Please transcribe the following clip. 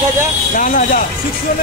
না না যা।